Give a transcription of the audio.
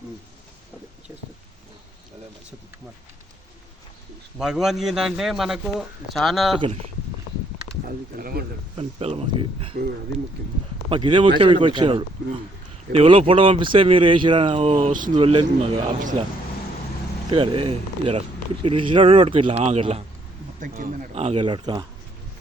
అదే చేస్తారు. భగవద్గీత అంటే మనకు చాలా కనిపించాలి మాకు. అది ముఖ్యం. మాకు ఇదే ముఖ్యం. మీకు వచ్చినాడు ఎవరో ఫోటో పంపిస్తే మీరు వేసి వస్తుంది, వెళ్ళలేదు మాకు ఆఫీస్లో. సరే, జర చిన్నడు పట్టుకో ఇట్లా, గట్లా. గట్లా పట్టుకో.